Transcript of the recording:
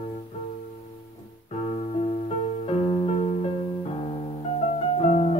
(no speech)